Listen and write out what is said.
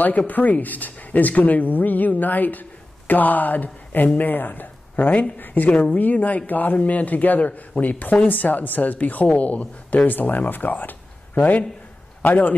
Like a priest, is going to reunite God and man, right? He's going to reunite God and man together when he points out and says, "Behold, there's the Lamb of God," right? I don't